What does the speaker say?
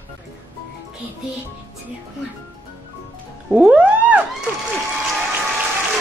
Okay, 3, 2, 1. Ooh!